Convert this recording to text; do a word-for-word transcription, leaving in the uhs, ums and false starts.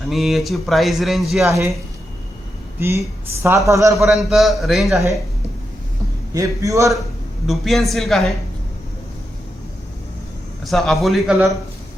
आणि याची price range जी आहे ती सात हजारपर्यंत रेंज आहे. हे pure dupion silk आहे, असा अबोली कलर.